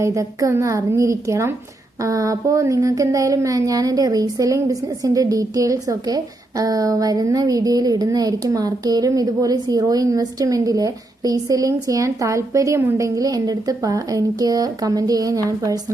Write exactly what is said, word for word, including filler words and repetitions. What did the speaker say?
ഇതൊക്കെ ഒന്ന് അറിഞ്ഞിരിക്കണം. അപ്പോൾ നിങ്ങൾക്ക് എന്തായാലും ഞാൻ എന്റെ റീസെല്ലിംഗ് ബിസിനസ്സിന്റെ ഡീറ്റെയിൽസൊക്കെ വരുന്ന വീഡിയോയിൽ ഇടുന്നതായിരിക്കും. ആർക്കെങ്കിലും ഇതുപോലെ സീറോ ഇൻവെസ്റ്റ്മെൻറ്റിൽ റീസെല്ലിംഗ് ചെയ്യാൻ താല്പര്യമുണ്ടെങ്കിൽ എന്റെ അടുത്ത് എനിക്ക് കമൻറ്റ് ചെയ്യാൻ, ഞാൻ പേഴ്സണൽ.